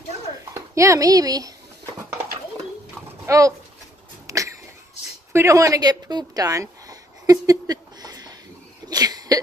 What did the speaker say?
Dirt. Yeah, maybe. Maybe. Oh. We don't want to get pooped on.